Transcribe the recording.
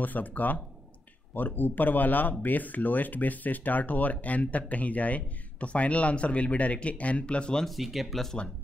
सबका, और ऊपर वाला base lowest base से स्टार्ट हो और n तक कहीं जाए, तो final answer will be directly n plus 1 ck plus 1।